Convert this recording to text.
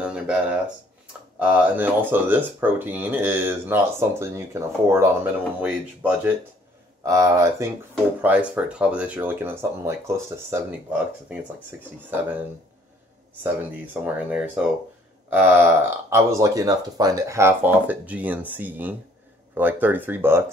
They're badass. And then also this protein is not something you can afford on a minimum wage budget. I think full price for a tub of this, you're looking at something like close to 70 bucks. I think it's like 67, 70, somewhere in there. So I was lucky enough to find it half off at GNC for like 33 bucks.